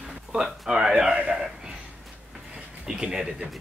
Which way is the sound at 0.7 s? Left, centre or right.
Centre.